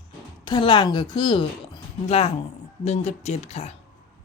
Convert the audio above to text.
ถ้าล่างก็คือล่าง1กับ7ค่ะ